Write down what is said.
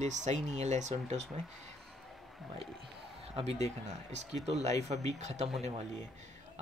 लिए सही नहीं है लॉस सैंटोस में भाई। अभी देखना इसकी तो लाइफ अभी ख़त्म होने वाली है।